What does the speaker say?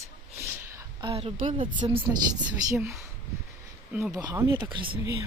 А робила цим, значить, своїм, ну, богам, я так розумію.